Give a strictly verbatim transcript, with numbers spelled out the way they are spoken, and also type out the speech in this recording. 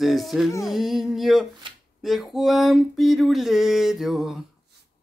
Es el niño de Juan Pirulero.